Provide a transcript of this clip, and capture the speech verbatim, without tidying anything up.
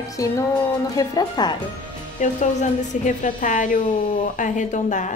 Aqui no, no refratário. Eu tô usando esse refratário arredondado.